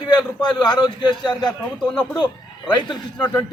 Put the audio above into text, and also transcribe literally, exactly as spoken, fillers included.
వేల రూపాయలు ఆ రోజు కేసీఆర్ గారు ప్రభుత్వం ఉన్నప్పుడు రైతులకు ఇచ్చినటువంటి.